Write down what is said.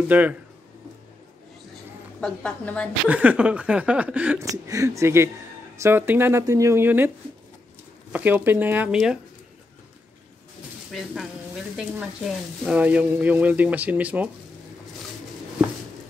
Welder. Bagpak naman. Sige. So, tingnan natin yung unit. Paki-open na nga, Mia. Ang welding machine. Yung welding machine mismo.